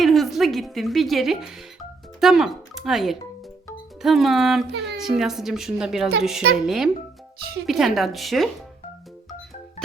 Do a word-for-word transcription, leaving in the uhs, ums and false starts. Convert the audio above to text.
Hızlı gittin. Bir geri. Tamam. Hayır. Tamam. Şimdi Aslı'cığım şunu da biraz düşürelim. Bir tane daha düşür.